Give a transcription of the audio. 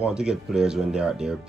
Want to get players when they're at their